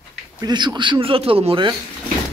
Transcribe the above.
Bir de şu kuşumuzu atalım oraya.